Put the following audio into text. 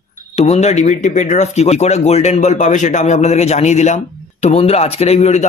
তো বন্ধুরা, Dmitry Petratos কি করে গোল্ডেন বল পাবে সেটা আমি আপনাদেরকে জানিয়ে দিলাম। তো বন্ধুরা, আজকের এই ভিডিওটিতে।